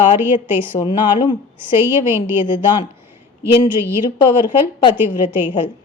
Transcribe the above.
காரியத்தை சொன்னாலும் செய்ய வேண்டியதுதான் என்று இருப்பவர்கள் பதிவிரதைகள்.